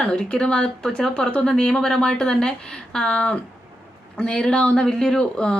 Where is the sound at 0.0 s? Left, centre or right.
Centre.